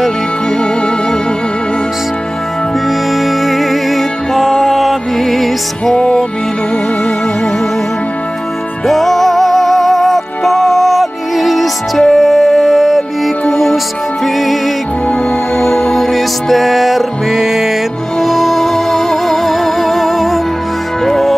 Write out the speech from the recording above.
Caelicus, fit panis hominum, dat panis caelicus figuris terminum.